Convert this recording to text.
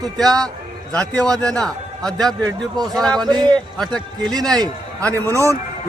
त्या जातीयवाद्यांना अद्याप SDPO साहेबांनी अटक केली नाही आणि म्हणून.